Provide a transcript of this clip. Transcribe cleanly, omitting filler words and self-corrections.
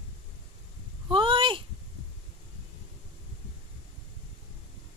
Hoy!